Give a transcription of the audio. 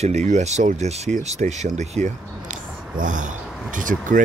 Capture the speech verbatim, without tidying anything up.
U S soldiers here, stationed here. Wow, it is a great.